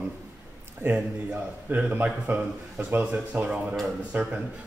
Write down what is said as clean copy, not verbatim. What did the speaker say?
In the microphone, as well as the accelerometer and the serpent.